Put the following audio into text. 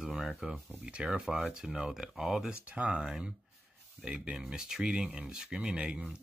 Of America will be terrified to know that all this time they've been mistreating and discriminating.